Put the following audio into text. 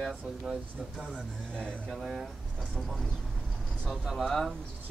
Essa onde nós estamos. Itarané. É, aquela é a Estação Paulista. O pessoal tá lá, a gente.